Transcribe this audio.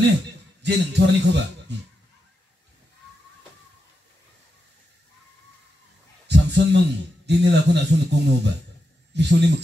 Ne, je ning·tuanikoba. Samsonming Delilako na·song nikongnoba. Bisongni.